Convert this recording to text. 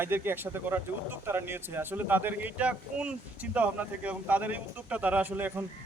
ভাইদেরকে একসাথে করার যে উদ্যোগ তারা নিয়েছে, আসলে তাদের এইটা কোন চিন্তা ভাবনা থেকে এবং তাদের এই উদ্যোগটা তারা আসলে এখন